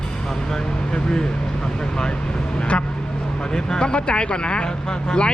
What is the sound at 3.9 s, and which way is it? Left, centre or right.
Speech, left.